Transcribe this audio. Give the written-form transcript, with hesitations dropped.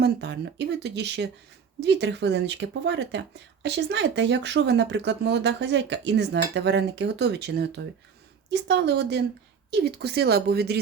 Моментально. І ви тоді ще 2-3 хвилиночки поварите. А ще знаєте, якщо ви, наприклад, молода хазяйка і не знаєте, вареники готові чи не готові, дістали один і відкусили або відрізали.